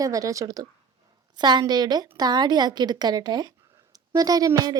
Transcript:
വരച്ചു കൊടുത്തു, സാന്റയുടെ താടിയാക്കി എടുക്കാനായിട്ടേ. എന്നിട്ട് അതിന്റെ മേലെ.